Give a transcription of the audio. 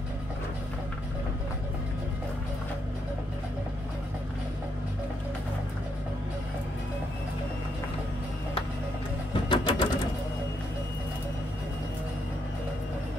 (no speech)